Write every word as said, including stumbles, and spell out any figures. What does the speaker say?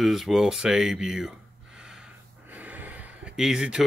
Will save you. Easy to